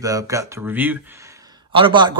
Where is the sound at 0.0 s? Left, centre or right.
Centre.